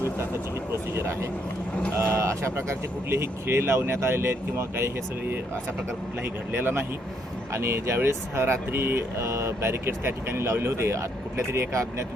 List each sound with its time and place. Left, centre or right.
0.7 s vehicle: right
2.0 s speech: right
6.5 s speech: right